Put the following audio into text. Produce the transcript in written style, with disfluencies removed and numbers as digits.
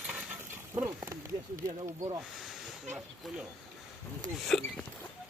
Де сюди на уборах. Це наше польо.